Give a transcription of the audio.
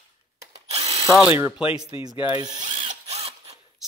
Probably replace these guys.